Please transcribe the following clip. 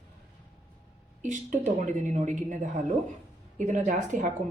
ಇಷ್ಟು ತೊಗೊಂಡಿದ್ದೀನಿ ನೋಡಿ ಗಿಣ್ಣದ ಹಾಲು. ಇದನ್ನು ಜಾಸ್ತಿ.